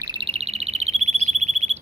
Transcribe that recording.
(no speech)